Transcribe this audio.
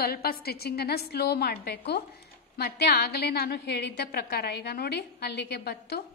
ಸ್ವಲ್ಪ ಸ್ಟಿಚಿಂಗನ್ನು ಸ್ಲೋ ಮಾಡಬೇಕು. ಮತ್ತು ಆಗಲೇ ನಾನು ಹೇಳಿದ್ದ ಪ್ರಕಾರ ಈಗ ನೋಡಿ ಅಲ್ಲಿಗೆ ಬತ್ತು.